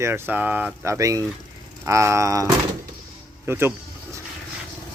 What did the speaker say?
Share sa ating YouTube.